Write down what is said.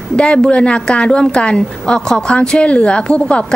ได้บูรณาการร่วมกันออกขอความช่วยเหลือผู้ประกอบ